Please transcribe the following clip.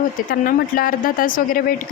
होते. त्यांना म्हटलं अर्धा तास वगैरे वेट.